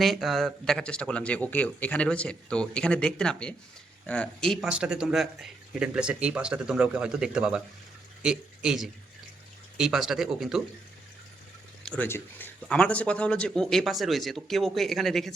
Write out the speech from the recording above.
দেখার চেষ্টা করলাম যে ওকে এখানে রয়েছে, তো এখানে দেখতে না পেয়ে এই পাশটাতে তোমরা হিডেন প্লেসের এই পাশটাতে তোমরা ওকে হয়তো দেখতে পাবা। এই যে এই পাশটাতে ও কিন্তু রয়েছে। তো আমার কাছে কথা হলো যে ও এ পাশে রয়েছে, তো কেউ ওকে এখানে রেখেছে।